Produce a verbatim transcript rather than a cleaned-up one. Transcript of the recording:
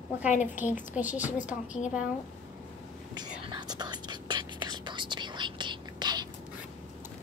What kind of cake squishy she was talking about. They're not supposed to be they're supposed to be winking, okay?